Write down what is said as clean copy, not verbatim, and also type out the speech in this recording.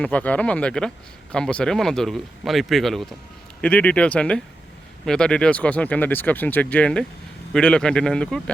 ప్రకారం మన దగ్గర కంపల్సరీగా మనం ఇప్పగలుగుతాం. ఇది డీటెయిల్స్ అండి. మిగతా డీటెయిల్స్ కోసం కింద డిస్క్రిప్షన్ చెక్ చేయండి. వీడియోలో కంటిన్యూ అయ్యేందుకు.